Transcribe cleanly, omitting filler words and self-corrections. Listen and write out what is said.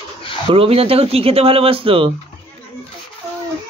রবীন্দ্রনাথ ঠাকুর কি খেতে ভালোবাসতো?